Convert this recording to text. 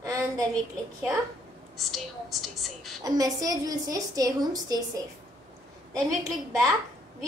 And then we click here. Stay home, stay safe. A message will say stay home, stay safe. Then we click back.